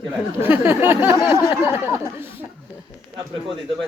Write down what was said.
Тілесного. А приходить до мене.